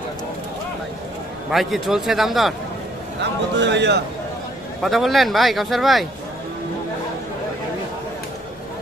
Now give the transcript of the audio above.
ভাই, কি চলছে দাম দর? কথা বললেন ভাই, কাউসার ভাই?